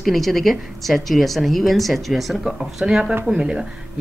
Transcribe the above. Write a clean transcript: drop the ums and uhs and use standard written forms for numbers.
इसके नीचे देखिए saturation, hue and saturation का ऑप्शन यहाँ पे आपको मिलेगा।